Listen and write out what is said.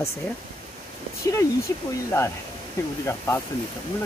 봤어요? 7월 29일 날 우리가 봤으니까 물론.